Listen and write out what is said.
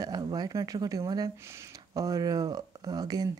White matter का tumour है और अगेन।